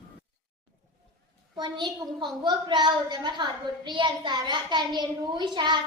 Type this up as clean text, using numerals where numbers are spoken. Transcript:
วันนี้กลุ่มของพวกเราจะมาถอดบทเรียนสาระการเรียนรู้วิชา